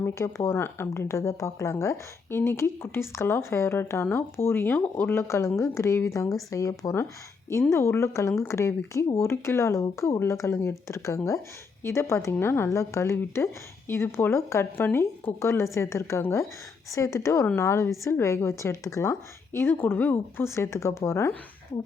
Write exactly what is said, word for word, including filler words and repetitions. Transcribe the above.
சமைக்க போகிறேன் அப்படின்றத பார்க்கலாங்க. இன்றைக்கி குட்டீஸ்க்கெல்லாம் ஃபேவரட்டான பூரியும் உருளைக்கிழங்கு கிரேவி தாங்க செய்ய போகிறேன். இந்த உருளைக்கிழங்கு கிரேவிக்கு ஒரு கிலோ அளவுக்கு உருளைக்கிழங்கு எடுத்துருக்காங்க. இதை பார்த்திங்கன்னா நல்லா கழுவிட்டு இது போல் கட் பண்ணி குக்கரில் சேர்த்துருக்காங்க. சேர்த்துட்டு ஒரு நாலு விசில் வேக வச்சு எடுத்துக்கலாம். இது கூடவே உப்பு சேர்த்துக்க போகிறேன்.